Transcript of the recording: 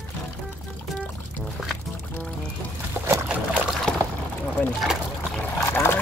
Apa ini?